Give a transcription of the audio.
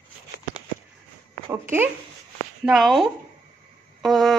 Okay, now.